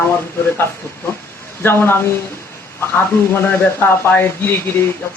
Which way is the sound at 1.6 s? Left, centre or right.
Left.